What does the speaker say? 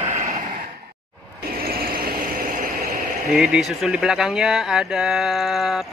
Disusul di belakangnya ada.